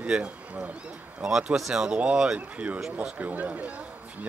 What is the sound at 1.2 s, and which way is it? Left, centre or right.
A man's voice, centre.